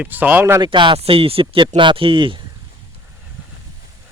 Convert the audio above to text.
12นาฬิกา47 นาที